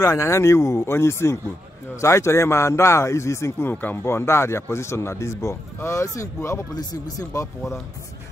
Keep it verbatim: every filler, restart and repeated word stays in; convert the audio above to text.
Anyị anya na iwu onye isi mkpu, so anyị chọrọ ịma ndị a izu isi mkpu ka mbọ ndị a their position na this ball. Isi mkpu agbapụla, isi mkpu, isi mkpu apụọla.